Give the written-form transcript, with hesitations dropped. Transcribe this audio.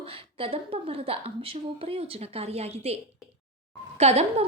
ಕದಂಬ ಮರದ ಅಂಶವೂ ಪ್ರಯೋಜನಕಾರಿಯಾಗಿದೆ. ಕದಂಬ.